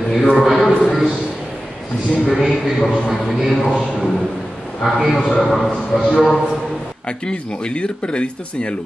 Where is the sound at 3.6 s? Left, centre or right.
Centre.